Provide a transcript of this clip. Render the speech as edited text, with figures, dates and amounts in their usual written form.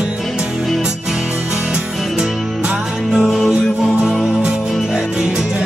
I know you won't let me down.